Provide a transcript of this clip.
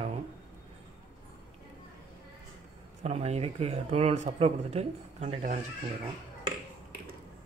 ஆகும். ஸோ நம்ம இதுக்கு 12 வோல்ட் சப்ளை கொடுத்துட்டு கான்டாக்டை தான் செக் பண்ணிடுவோம்.